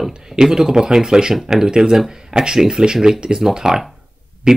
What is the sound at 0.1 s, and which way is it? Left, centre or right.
Speech, centre.